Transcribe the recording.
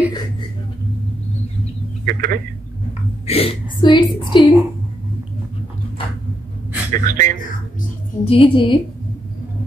कितनी? स्वीट 16। 16? जी।